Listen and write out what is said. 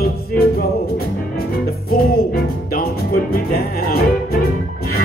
Zero. The fool don't put me down.